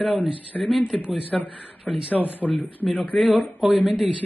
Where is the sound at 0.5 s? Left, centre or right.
Left.